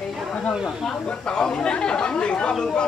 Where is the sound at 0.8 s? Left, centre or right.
Left.